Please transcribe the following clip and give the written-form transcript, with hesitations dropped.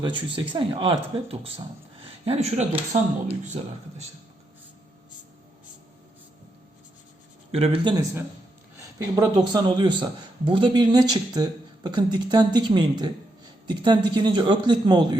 Açı 180 ya, artı B 90. Yani şurada 90 mı oluyor güzel arkadaşlar? Görebildiniz mi? Peki burada 90 oluyorsa burada bir ne çıktı? Bakın dikten dik mi indi? Dikten dik inince Öklit mi oluyor?